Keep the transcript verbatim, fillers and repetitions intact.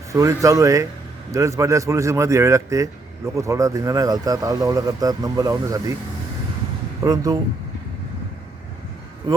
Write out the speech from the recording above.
सुरळीत चालू आहे. गरज पडल्यास पोलिसांची मदत घ्यावी लागते. लोक थोडा धिंगाणा घालतात, आरडाओरडा करतात नंबर लावण्यासाठी, परंतु.